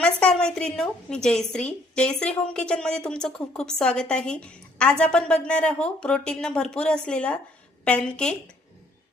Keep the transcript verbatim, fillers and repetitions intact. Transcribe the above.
नमस्कार मैत्रिणींनो, मी जयश्री, जयश्री होम किचनमध्ये तुमचं खूप खूप स्वागत आहे. आज आपण बघणार आहोत प्रोटीननं भरपूर असलेला पॅनकेक.